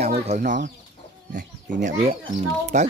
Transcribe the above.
មួយក្រោយខ្នងនេះពីរនាក់វាទៅ។